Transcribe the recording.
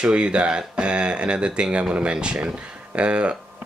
Show you that. Another thing I want to mention.